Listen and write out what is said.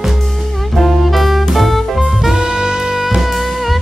(no speech)